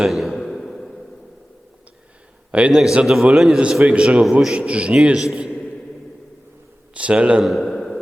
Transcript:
A jednak zadowolenie ze swojej grzechowości czyż nie jest celem?